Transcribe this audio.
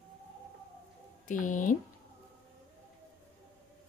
3।